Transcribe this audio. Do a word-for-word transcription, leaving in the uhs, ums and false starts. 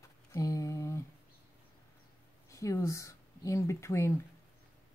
uh, hues in between.